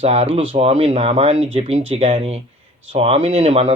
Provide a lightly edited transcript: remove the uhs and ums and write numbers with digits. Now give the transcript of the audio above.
సార్లు స్వామి నామాన్ని జపించి కానీ స్వామిని మన.